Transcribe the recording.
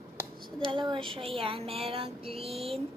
So, dalawa siya yan. Merong green.